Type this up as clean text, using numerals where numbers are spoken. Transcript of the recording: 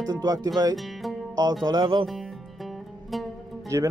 To activate auto level.